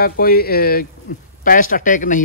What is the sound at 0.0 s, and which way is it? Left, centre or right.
A man's voice, left.